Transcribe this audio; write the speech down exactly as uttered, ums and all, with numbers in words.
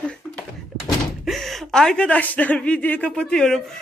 Arkadaşlar, videoyu kapatıyorum.